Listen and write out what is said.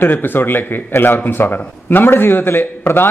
മറ്റൊരു എപ്പിസോഡിലേക്ക് എല്ലാവർക്കും സ്വാഗതം. നമ്മുടെ ജീവിതത്തിലെ പ്രധാന